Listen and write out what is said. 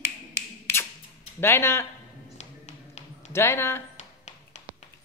Dinah. Dinah.